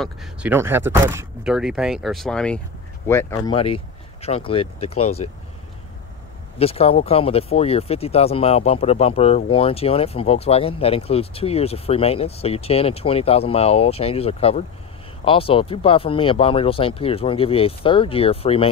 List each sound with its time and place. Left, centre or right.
0.0 s speech: centre
3.5 s speech: left
6.6 s speech: left